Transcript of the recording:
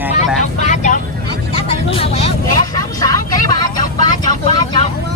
Các bạn. Ghẹ sống sổ ký 30, 30, 30.